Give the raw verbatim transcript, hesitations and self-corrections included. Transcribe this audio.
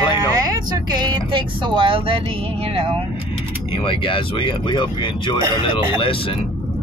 It's okay. It takes a while, Daddy, you know. Anyway, guys, we, we hope you enjoyed our little lesson.